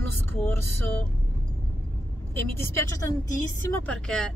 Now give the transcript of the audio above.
Scorso e mi dispiace tantissimo perché